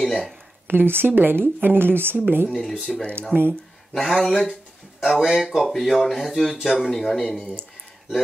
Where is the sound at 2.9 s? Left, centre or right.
Centre.